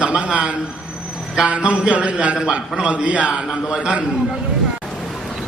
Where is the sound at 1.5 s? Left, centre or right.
Right.